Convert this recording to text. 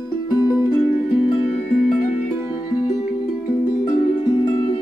(no speech)